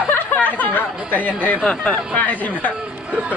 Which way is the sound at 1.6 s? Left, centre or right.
Centre.